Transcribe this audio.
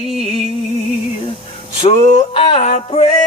So I pray.